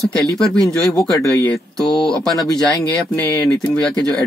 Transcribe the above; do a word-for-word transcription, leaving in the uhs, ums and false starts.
Caliper भी जो है वो कट गई है। तो अपन अभी जाएंगे अपने नितिन भैया के जो।